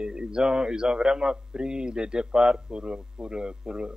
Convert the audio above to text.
Ils ont vraiment pris le départ pour.